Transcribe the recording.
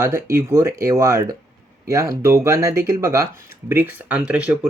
Igor award या दोघांना देखील बघा ब्रिक्स आंतरराष्ट्रीय.